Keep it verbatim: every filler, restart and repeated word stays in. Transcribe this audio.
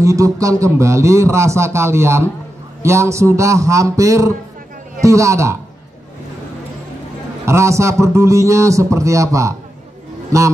Hidupkan kembali rasa kalian yang sudah hampir tidak ada. Rasa pedulinya seperti apa? Nah,